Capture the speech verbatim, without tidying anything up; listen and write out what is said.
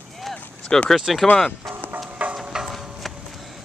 Let's go, Kristen, come on.